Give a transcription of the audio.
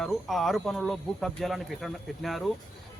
ఆ ఆరోపణల్లో భూ కబ్జాలను పెట్టినారు.